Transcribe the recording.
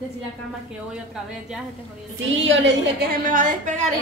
Decir a Cama que hoy otra vez ya se te jodió. Sí, yo le dije que se me va a despegar.